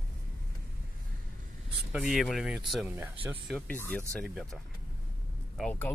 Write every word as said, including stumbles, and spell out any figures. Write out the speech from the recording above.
С приемлемыми ценами. Все, все пиздец, ребята. Алкоголь.